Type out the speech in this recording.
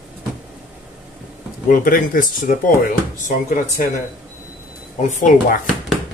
We'll bring this to the boil, so I'm going to turn it on full whack.